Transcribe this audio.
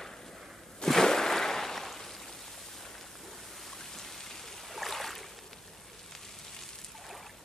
(no speech)